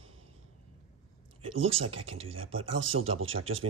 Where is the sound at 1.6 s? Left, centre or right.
Centre.